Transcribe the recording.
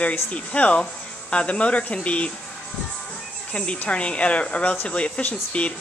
Very steep hill, the motor can be turning at a relatively efficient speed.